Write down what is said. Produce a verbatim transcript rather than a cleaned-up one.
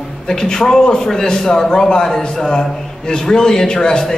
The controller for this uh, robot is, uh, is really interesting.